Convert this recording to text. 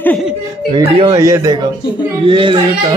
Video में ये देखो, ये देखो।